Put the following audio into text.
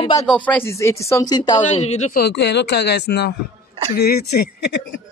Bag of rice is 80 something thousand. You look for local rice now to be eating.